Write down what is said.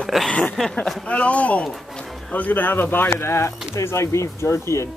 At all. I was going to have a bite of that. It tastes like beef jerky and